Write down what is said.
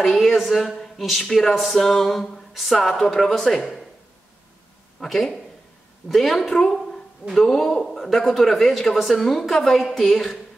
Clareza, inspiração, sattva para você. Ok? Dentro da cultura védica, você nunca vai ter